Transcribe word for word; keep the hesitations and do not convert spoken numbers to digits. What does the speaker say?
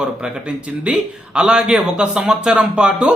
ప్రకటించింది. అలాగే ఒక సంవత్సరం పాటు.